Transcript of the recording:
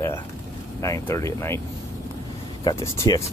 9:30 at night. Got this TX.